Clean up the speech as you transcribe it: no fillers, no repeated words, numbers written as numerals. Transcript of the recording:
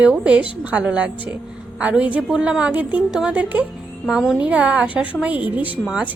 বেশ ভালো লাগছে। আর ওই যে বললাম আগের দিন তোমাদেরকে, মামনিরা আসার সময় ইলিশ মাছ।